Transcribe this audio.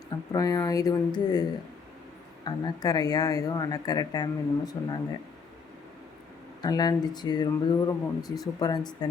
அப்புறம் இது வந்து அணக்கரையா ஏதோ அணக்கரை டேம் என்னமோ சொன்னாங்க. நல்லா இருந்துச்சு. இது ரொம்ப தூரம் போணுச்சு. சூப்பராக இருந்துச்சு.